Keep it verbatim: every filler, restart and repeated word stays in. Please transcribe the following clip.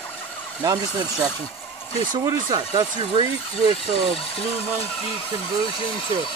Now I'm just an obstruction. Okay, so what is that? That's your rake with a Blue Monkey conversion to